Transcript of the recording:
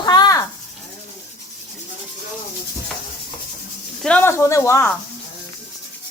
가! 드라마 전에 와.